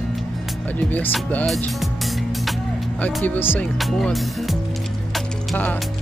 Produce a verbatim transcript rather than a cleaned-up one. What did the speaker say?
A diversidade. Aqui você encontra. Ah.